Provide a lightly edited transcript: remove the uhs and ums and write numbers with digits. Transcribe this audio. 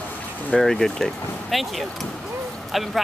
Very good cake. Thank you. I've been